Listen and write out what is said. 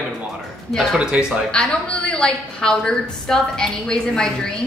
Water. Yeah. That's what it tastes like. I don't really like powdered stuff anyways in my drink.